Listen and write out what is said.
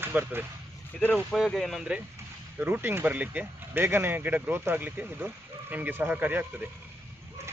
ಬರ್ತದೆ. ಇದರ ಉಪಯೋಗ ಏನಂದರೆ ರೂಟಿಂಗ್ ಬರಲಿಕ್ಕೆ, ಬೇಗನೆ ಗಿಡ ಗ್ರೋತ್ ಆಗಲಿಕ್ಕೆ ಇದು ನಿಮಗೆ ಸಹಕಾರಿಯಾಗ್ತದೆ.